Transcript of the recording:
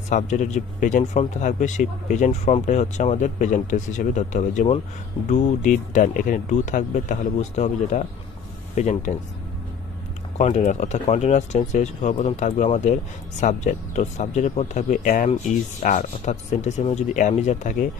সাবজেক্টের যে প্রেজেন্ট ফর্মটা থাকবে, সেই প্রেজেন্ট ফর্মটাই হচ্ছে আমাদের প্রেজেন্ট টেন্স হিসেবে ধরতে হবে। যেমন do, did, ডান, এখানে ডু থাকবে, তাহলে বুঝতে হবে যেটা present tense. Continuous, অর্থাৎ কন্টিনিউয়াস টেন্সে সর্বপ্রথম থাকবে আমাদের সাবজেক্ট। তো সাবজেক্টের পর থাকবে এম, is, আর, অর্থাৎ সেন্টেন্সের মধ্যে যদি এম, is, আর থাকে।